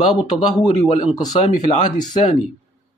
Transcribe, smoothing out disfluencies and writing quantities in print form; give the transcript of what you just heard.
باب التدهور والانقسام في العهد الثاني.